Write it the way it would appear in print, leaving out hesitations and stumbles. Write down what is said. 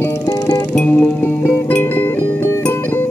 (no speech)